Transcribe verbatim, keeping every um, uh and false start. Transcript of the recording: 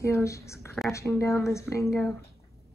He was just crashing down this mango.